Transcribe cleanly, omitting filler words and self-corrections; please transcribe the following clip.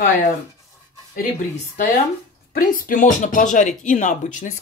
Такая ребристая. В принципе, можно пожарить и на обычной.